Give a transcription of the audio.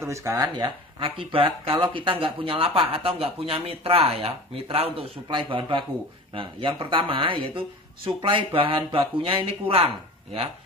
Tuliskan ya, akibat kalau kita nggak punya lapak atau nggak punya mitra ya, mitra untuk suplai bahan baku. Nah, yang pertama yaitu suplai bahan bakunya ini kurang ya.